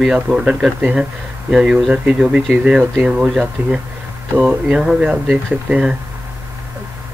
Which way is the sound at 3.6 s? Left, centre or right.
Right.